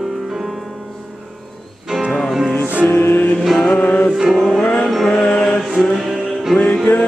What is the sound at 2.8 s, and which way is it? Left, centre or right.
Music, left.